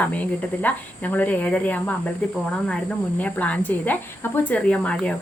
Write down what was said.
സമയം കിട്ടത്തില്ല. ഞങ്ങളൊരു 7:30 ആകുമ്പോൾ അമ്പലത്തിൽ പോകണമെന്നായിരുന്നു മുന്നേ പ്ലാൻ ചെയ്തത്. അപ്പോൾ ചെറിയ മഴയൊക്കെ.